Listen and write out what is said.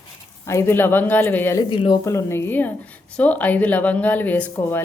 5 లవంగాలు వేయాలి, దీని లోపల ఉన్నాయి. సో 5 లవంగాలు వేసుకోవాలి.